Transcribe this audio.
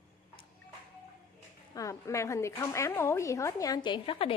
Màn hình thì không ám ố gì hết nha anh chị, rất là đẹp.